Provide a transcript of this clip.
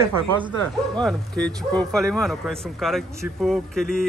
Pai? Qual as ideias? Mano, porque, tipo, eu falei, mano, eu conheço um cara, tipo, que ele